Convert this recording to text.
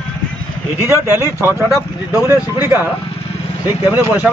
ଏଠି ଯେଉଁ ଡେଲି ଛଅ ଛଅଟା ଦେଉଛେ ସିକ୍ୟୁରିଟି ଗାର୍ଡ଼, ସେଇ କେମିତି ପଇସା।